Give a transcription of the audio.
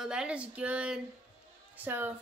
So that is good. So.